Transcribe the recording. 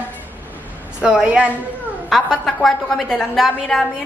So, ayan. Apat na kwarto kami dahil ang dami namin.